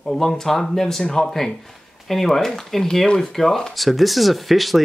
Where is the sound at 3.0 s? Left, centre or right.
Left.